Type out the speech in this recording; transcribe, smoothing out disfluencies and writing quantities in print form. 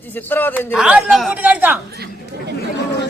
சித்திரவதை செஞ்சிருக்காங்க. ஆறுல வீட்டுக்காரி தான்.